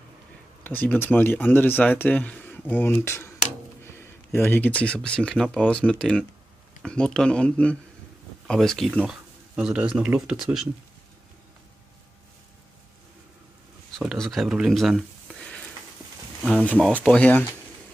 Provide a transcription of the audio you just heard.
Da sieht man jetzt mal die andere Seite und ja, hier geht es sich so ein bisschen knapp aus mit den Muttern unten, aber es geht noch. Also da ist noch Luft dazwischen. Sollte also kein Problem sein. Vom Aufbau her.